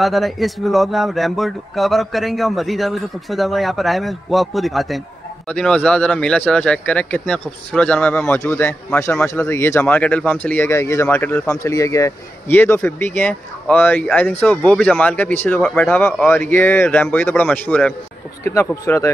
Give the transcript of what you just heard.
इस व्लॉग में हम Rambo cover up करेंगे और मज़ीद जानवर जो खूबसूरत जानवर यहाँ पर आए हुए हैं वो आपको दिखाते हैं। ख़वातीन और ज़रा मेला चला चेक करें, कितने खूबसूरत जानवर यहाँ पर मौजूद हैं। माशाअल्लाह माशाअल्लाह से ये जमाल कैटल फार्म से लिया गया है, ये जमाल कैटल फार्म से लिया गया है, ये दो फिब्बी के हैं और I think so वो भी जमाल के पीछे जो बैठा हुआ, और ये रैम्बो ये तो बड़ा मशहूर है, कितना खूबसूरत है।